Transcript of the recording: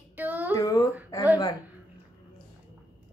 2 2 and 1.